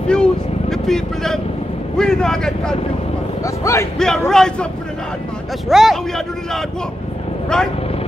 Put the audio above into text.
Confuse the people them. We not get confused, man. That's right. We are rise up for the Lord, man. That's right. And we are doing the Lord work. Right?